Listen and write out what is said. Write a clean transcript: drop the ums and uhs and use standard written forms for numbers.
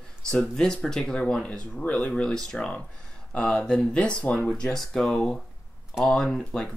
So this particular one is really, really strong. Then this one would just go on like